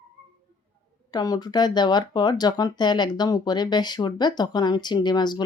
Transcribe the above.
টমেটোটা দেওয়ার পর যখন তেল একদম উপরে বেশি উঠবে তখন আমি চিংড়ি মাছগুলো।